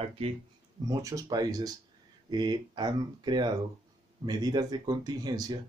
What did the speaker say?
Que muchos países han creado medidas de contingencia.